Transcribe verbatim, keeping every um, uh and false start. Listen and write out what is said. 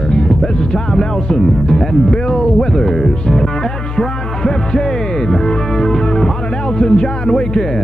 This is Tom Nelson and Bill Withers. X-Rock fifteen on an Elton John weekend.